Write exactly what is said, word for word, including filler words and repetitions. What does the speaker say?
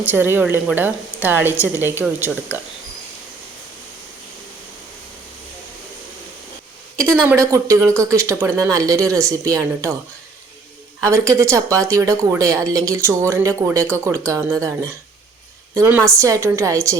ചെറിയ ഉള്ളിയും കൂടെ താളിച്ച് ഇതിലേക്ക് ഒഴിച്ചു കൊടുക്കാം. ഇത് നമ്മുടെ കുട്ടികൾക്കൊക്കെ ഇഷ്ടപ്പെടുന്ന നല്ലൊരു റെസിപ്പിയാണ് കേട്ടോ. അവർക്കിത് ചപ്പാത്തിയുടെ കൂടെ അല്ലെങ്കിൽ ചോറിന്റെ കൂടെയൊക്കെ കൊടുക്കാവുന്നതാണ്. നിങ്ങൾ മസ്റ്റായിട്ടും ട്രൈ ചെയ്യുക.